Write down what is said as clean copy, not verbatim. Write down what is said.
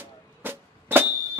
(no speech)